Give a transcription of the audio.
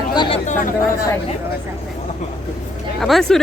അപ്പൊ.